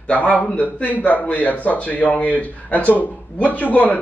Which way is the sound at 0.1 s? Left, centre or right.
Left.